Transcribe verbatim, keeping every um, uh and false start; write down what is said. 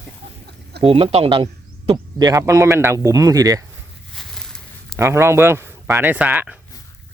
ปูนมันต้องดังตุบเดี๋ยวครับ มันบ่แม่นดังบุ๋มทีเดียว เอาลองเบิ้งป่าในสระ